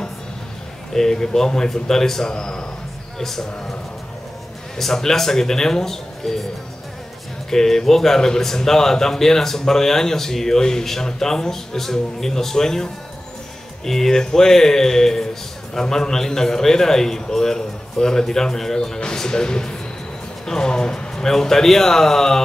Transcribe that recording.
Que podamos disfrutar esa plaza que tenemos, que Boca representaba tan bien hace un par de años y hoy ya no estamos. Ese es un lindo sueño. Y después armar una linda carrera y poder retirarme acá con la camiseta del club. No, me gustaría.